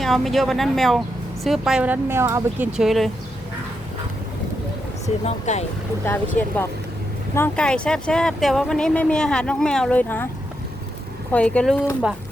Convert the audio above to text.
เอาไม่เยอะวันนั้นแมว ซื้อไปวันนั้นแมวเอาไปกินเฉยเลย ซื้อน่องไก่คุณตาวิเชียนบอก น่องไก่แซ่บๆแต่ว่าวันนี้ไม่มีอาหารน้องแมวเลยนะ ข่อยก็ลืมบ่ะ